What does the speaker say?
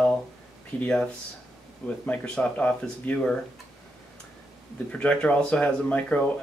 PDFs with Microsoft Office Viewer. The projector also has a micro